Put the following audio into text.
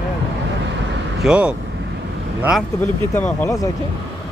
Yo'q. Narxni bilib ketaman xolos, aka.